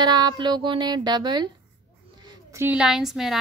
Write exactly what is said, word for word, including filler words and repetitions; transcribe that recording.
आप लोगों ने double three lines में।